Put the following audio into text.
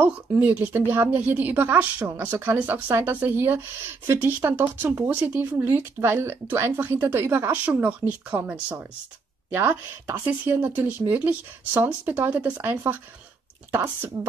Möglich, denn wir haben ja hier die Überraschung. Also kann es auch sein, dass er hier für dich dann doch zum Positiven lügt, weil du einfach hinter der Überraschung noch nicht kommen sollst. Ja, das ist hier natürlich möglich. Sonst bedeutet es einfach, das,